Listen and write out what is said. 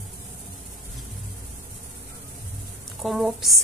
Como opção.